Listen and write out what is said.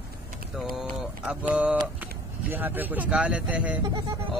तो अब यहाँ पे कुछ खा लेते हैं।